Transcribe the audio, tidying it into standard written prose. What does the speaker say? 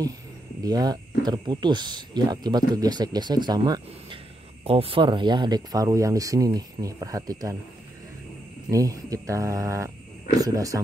Dia terputus ya akibat kegesek-gesek sama cover ya dek faru yang di sini nih. Nih perhatikan. Nih kita sudah.